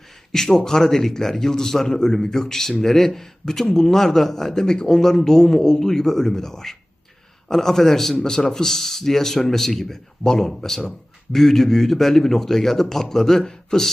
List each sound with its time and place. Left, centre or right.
0.3 s a man's voice: centre